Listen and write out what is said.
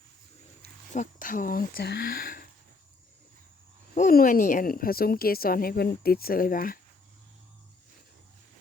ฟักทองจ้า โอ้ หน่วยนี่อันผสมเกสรให้เพิ่นติดเสยว่ะ